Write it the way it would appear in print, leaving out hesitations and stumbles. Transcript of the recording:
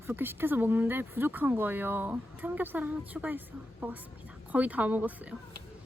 그렇게 시켜서 먹는데 부족한 거예요. 삼겹살 하나 추가해서 먹었습니다. 거의 다 먹었어요.